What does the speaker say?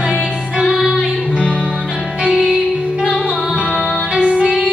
Place I wanna be, I wanna see.